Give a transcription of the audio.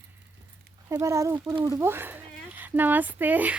এবার আরও উপরে উঠবো। নমস্তে।